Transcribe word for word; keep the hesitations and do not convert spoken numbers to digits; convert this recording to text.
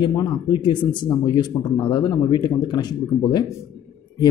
அதிகமான அப்ளிகேஷன்ஸ் நம்ம யூஸ் பண்ணுறோம்னா, அதாவது நம்ம வீட்டுக்கு வந்து கனெக்ஷன் கொடுக்கும்போது.